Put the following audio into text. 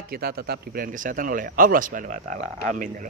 Kita tetap diberikan kesehatan oleh Allah Subhanahu wa taala. Amin.